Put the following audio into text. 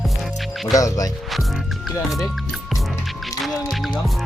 Magkano tay? Pila na de? Hindi na lang sinigang.